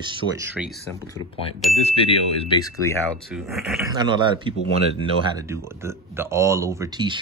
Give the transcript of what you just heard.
Short, straight, simple, to the point. But this video is basically how to, I know a lot of people want to know how to do the all over t-shirt.